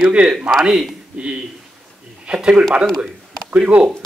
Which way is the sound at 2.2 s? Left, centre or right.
Right.